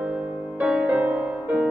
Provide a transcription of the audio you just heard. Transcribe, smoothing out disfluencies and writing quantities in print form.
(no speech)